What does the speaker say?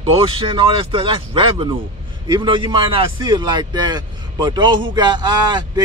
Bullshit, all that stuff, that's revenue. Even though you might not see it like that, but those who got eyes, they